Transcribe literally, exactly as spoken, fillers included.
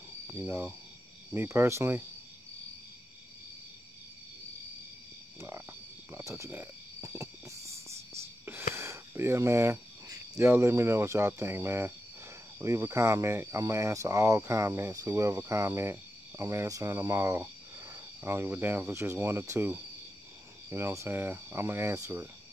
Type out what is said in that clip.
You know, me personally, nah, I'm not touching that. But yeah, man, y'all let me know what y'all think, man. Leave a comment. I'm gonna answer all comments. Whoever comment, I'm answering them all. I don't give a damn if it's just one or two. You know what I'm saying? I'm gonna answer it.